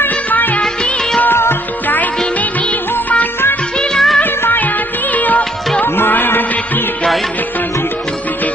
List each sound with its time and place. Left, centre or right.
0.3 s music of bollywood: left
1.3 s music: left
3.9 s music of bollywood: centre
5.1 s music: left
5.9 s music: left